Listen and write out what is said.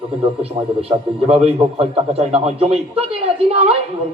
লোকেন্দ্রকে সময় দেবে 7 দিন, যেভাবেই হোক, হয় টাকা চাই না হয় জমি। যদি রাজি না হয়?